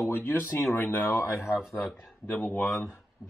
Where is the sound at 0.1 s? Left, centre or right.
Left.